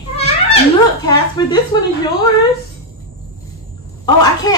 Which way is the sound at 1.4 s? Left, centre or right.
Centre.